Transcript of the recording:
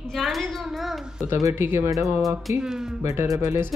जाने दो ना। तो तबीयत ठीक है मैडम अब आपकी? बेटर है पहले से?